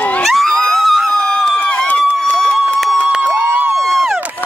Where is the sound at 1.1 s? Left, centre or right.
Centre.